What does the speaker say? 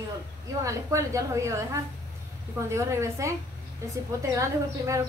Iban a la escuela, ya los había ido a dejar. Y cuando yo regresé, el cipote grande fue el primero.